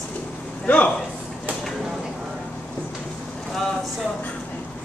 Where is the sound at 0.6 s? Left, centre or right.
Left.